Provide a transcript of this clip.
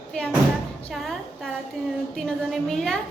প্রিয়াঙ্কা সাহা, তারা তিনজনে মিলা।